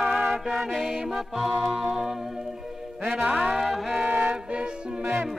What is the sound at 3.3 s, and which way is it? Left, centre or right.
Music, centre.